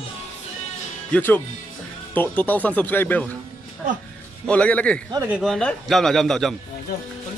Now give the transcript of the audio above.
YouTube. 2,000 subscriber. Oh, lagi lagi. Ah, lagi kuan dai. Jam lah, jam daw, jam. Ah, jam.